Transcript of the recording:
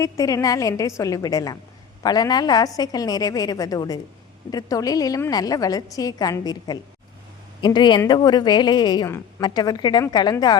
திருநாள் என்றே சொல்லிவிடலாம். பல நாள் ஆசைகள் நிறைவேறுவதோடு இன்று தொழிலிலும் நல்ல வளர்ச்சியை காண்பீர்கள். இன்று எந்த ஒரு வேலையையும் மற்றவர்களிடம் கலந்து.